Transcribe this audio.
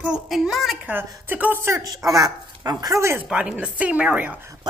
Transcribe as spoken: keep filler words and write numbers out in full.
And Monica to go search around um, Kirlia's body in the same area.